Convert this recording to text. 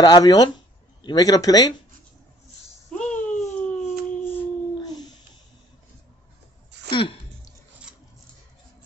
An avión? You making a plane?